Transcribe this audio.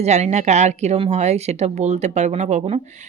জানি না কার কীরম হয়, সেটা বলতে পারবো না কখনো।